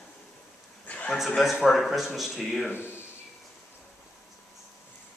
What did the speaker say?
What's the best part of Christmas to you?